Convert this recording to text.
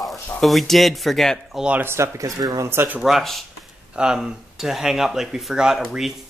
But we did forget a lot of stuff because we were in such a rush to hang up. Like, we forgot a wreath.